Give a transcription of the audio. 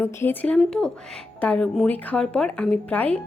খেয়েছিলাম তো, তার মুড়ি খাওয়ার পর আমি প্রায়